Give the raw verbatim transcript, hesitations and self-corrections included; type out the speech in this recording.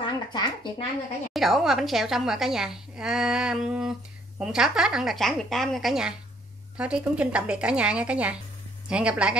Ăn đặc sản Việt Nam nha cả nhà. Đổ bánh xèo xong rồi cả nhà. À, mùng sáu Tết ăn đặc sản Việt Nam nha cả nhà. Thôi thì cũng xin tạm biệt cả nhà nha cả nhà. Hẹn gặp lại.